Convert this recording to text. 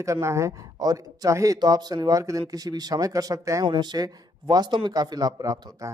करना है और चाहे तो आप शनिवार के दिन किसी भी समय कर सकते हैं और इससे वास्तव में काफ़ी लाभ प्राप्त होता है।